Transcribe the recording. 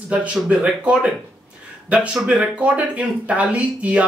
That should be recorded. That should be recorded in Tally ERP.